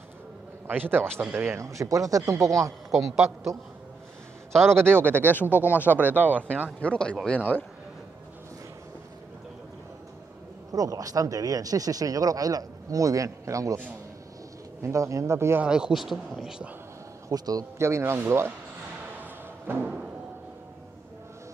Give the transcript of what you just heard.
Ahí se te va bastante bien, ¿no? Si puedes hacerte un poco más compacto, ¿sabes lo que te digo? Que te quedes un poco más apretado al final. Yo creo que ahí va bien, a ver. Creo que bastante bien, sí, yo creo que ahí muy bien el ángulo. Intenta pillar ahí justo, ahí está. Justo, ya viene el ángulo, ¿vale?